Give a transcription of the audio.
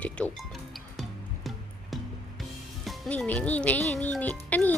จุนี่แน่นี่แน่นี่แน่อันนี้